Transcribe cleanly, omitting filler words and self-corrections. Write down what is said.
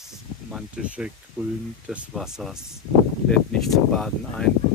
Romantische Grün des Wassers lädt nicht zum Baden ein.